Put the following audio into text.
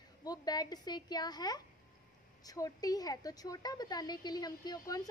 वो बेड से क्या है? छोटी है। तो छोटा बताने के लिए हम कौन सा